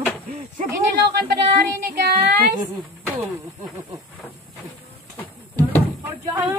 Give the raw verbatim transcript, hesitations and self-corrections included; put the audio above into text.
Ini lawakan pada hari ini, guys.